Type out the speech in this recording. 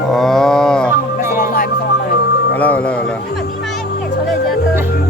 Hello, hello, hello.